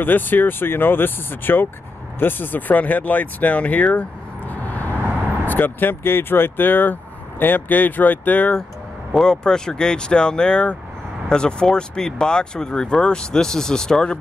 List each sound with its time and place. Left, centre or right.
0.0 s speech: left
9.1 s speech: centre